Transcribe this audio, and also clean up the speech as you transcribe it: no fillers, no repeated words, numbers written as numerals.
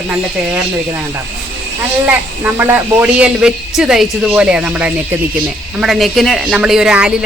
നല്ല ചേർന്നിരിക്കുന്ന കണ്ടോ, നല്ല നമ്മൾ ബോഡിയിൽ വെച്ച് തയ്ച്ചതുപോലെയാണ് നമ്മുടെ നെക്ക് നിൽക്കുന്നത്. നമ്മുടെ നെക്കിന് നമ്മൾ ഈ ഒരു ആലിൽ.